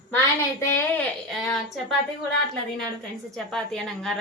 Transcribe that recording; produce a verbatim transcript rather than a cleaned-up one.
మా ఆయన అయితే ఆ, చపాతీ కూడా అట్లా తినాడు ఫ్రెండ్స్. చపాతీ అనంగా.